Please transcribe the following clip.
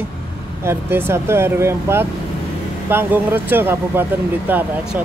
RT 1 RW 4 Panggungrejo, Kabupaten Blitar.